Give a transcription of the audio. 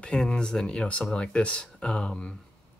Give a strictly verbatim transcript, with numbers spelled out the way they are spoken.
Pins than, you know, something like this. Um,